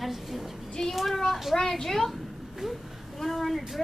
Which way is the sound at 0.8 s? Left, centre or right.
Centre.